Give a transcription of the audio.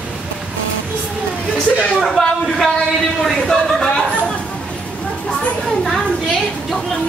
Kasi puro baboy yung kakainin mo rito, di ba? Basta ka na, hindi. Joke lang.